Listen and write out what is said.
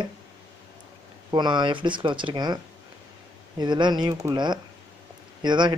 இப்போது நான் எஃப் டிஸ்கில் வச்சுருக்கேன். இதில் நியூக்குள்ளே இதை தான்.